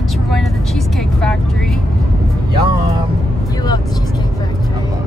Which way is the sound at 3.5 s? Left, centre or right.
Centre.